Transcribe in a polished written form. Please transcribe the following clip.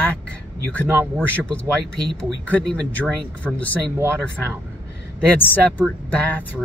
You could not worship with white people. You couldn't even drink from the same water fountain. They had separate bathrooms.